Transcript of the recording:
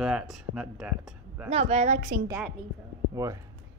That, not dat. That. No, but I like saying dat either. Why?